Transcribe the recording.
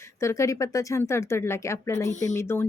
तर कढीपत्ता छान तडतडला की आपल्याला इथे मी 2